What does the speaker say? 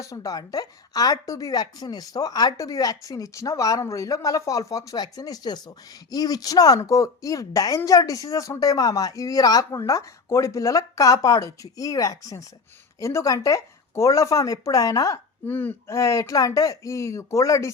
చేస్తుంటావు అంటే R2B vaccine ఇస్తావు. R2B vaccine ఇచ్చిన వారం రోజుల్లో మళ్ళీ ఫాల్ఫాక్స్ వ్యాక్సిన్ ఇచ్చేస్తావు. ఇవి ఇచ్చినావు అనుకో, ఈ డేంజర్ డిసీజెస్ ఉంటాయి మామ, ఇవి రాకుండా కోడి పిల్లలకు కాపాడొచ్చు ఈ వ్యాక్సిన్స్. ఎందుకంటే కోళ్ళ ఫామ్ ఎప్పుడైనా ఎట్లా అంటే ఈ కోళ్ళ.